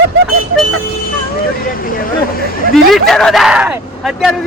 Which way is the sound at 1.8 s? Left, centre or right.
Left.